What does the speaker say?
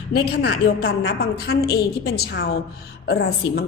ในขณะเดียวกันนะบางท่านเองที่เป็นชาวราศีมัง